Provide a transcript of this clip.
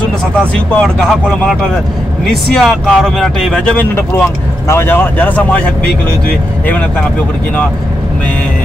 සතා සිව්පාවට ගහකොළ මලට නිසියාකාරව මේ රටේ වැජඹෙන්නට පුළුවන් නව ජන සමාජයක් බිහි කළ යුතුයි. එහෙම නැත්නම් අපි ඔකට කියනවා මේ.